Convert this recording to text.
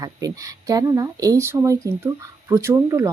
থাকবেন, কেননা এই সময় কিন্তু প্রচণ্ড।